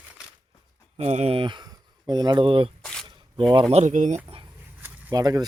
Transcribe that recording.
கொஞ்சம் நடு ஒரு வாரம் மாதிரி இருக்குதுங்க. வடக்கு.